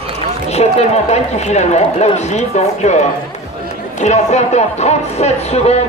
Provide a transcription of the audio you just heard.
Châtel-Montagne qui finalement, là aussi, donc, qui l'emporte en 37 secondes.